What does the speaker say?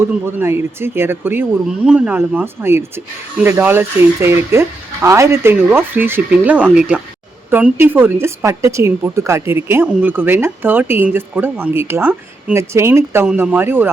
போதும் போதும் ஆயிடுச்சு. ஏறக்குறைய ஒரு 3-4 மாதம் ஆயிடுச்சு. இந்த டாலர் செயின் செய்யறதுக்கு 1500 ரூவா ஃப்ரீ ஷிப்பிங்கில் வாங்கிக்கலாம். 24 இன்ச்சஸ் பட்டை செயின் போட்டு காட்டியிருக்கேன். உங்களுக்கு வேணால் 30 இன்ச்சஸ் கூட வாங்கிக்கலாம். இங்கே செயினுக்கு தகுந்த மாதிரி ஒரு